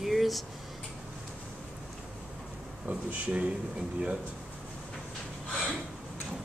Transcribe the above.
Years. Of the shade, and yet.